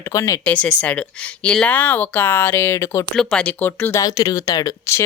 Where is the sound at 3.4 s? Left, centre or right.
Left.